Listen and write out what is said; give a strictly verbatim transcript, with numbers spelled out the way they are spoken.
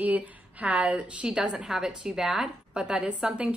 Has, she doesn't have it too bad, but that is something.